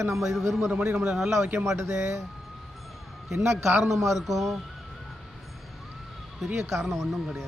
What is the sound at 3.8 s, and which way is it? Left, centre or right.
Speech, centre.